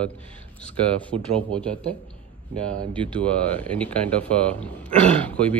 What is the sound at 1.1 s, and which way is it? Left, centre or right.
Speech, right.